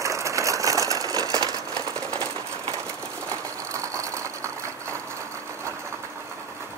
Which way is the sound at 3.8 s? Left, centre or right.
Right.